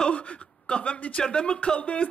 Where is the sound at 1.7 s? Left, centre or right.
Left.